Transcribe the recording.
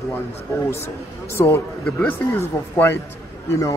Ones also. So the blessing is of quite,